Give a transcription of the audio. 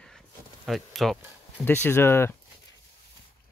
Right, so this is a